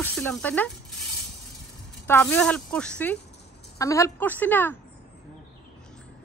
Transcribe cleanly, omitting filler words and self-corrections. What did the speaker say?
করছিলাম, তাই না? তো আমিও হেল্প করছি, আমি হেল্প করছি না।